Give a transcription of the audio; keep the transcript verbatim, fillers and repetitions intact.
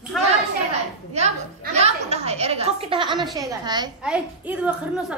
Yaa yaa ku dhahay ereygaas? Qofki dhaha ana sheegay. Hay. Ay, iyada waa qarinaysa.